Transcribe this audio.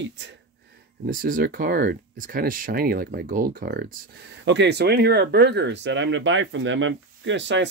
And this is their card. It's kind of shiny like my gold cards. Okay, so in here are burgers that I'm going to buy from them. I'm going to sign.